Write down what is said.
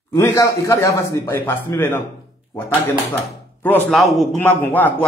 You carry advice the past me right now. Wa tag no ta. Bros la wo gbumagun wa go.